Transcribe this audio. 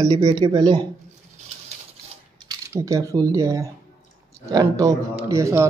खाली पेट के पहले ये कैप्सूल दिया है, पैंटॉप DSR।